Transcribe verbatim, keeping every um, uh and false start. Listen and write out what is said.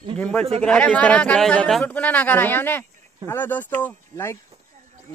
Gimbal सीख रहा है किस तरह चलाया जाता है। हेलो दोस्तों, लाइक।